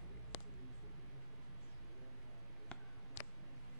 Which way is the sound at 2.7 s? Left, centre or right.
Centre.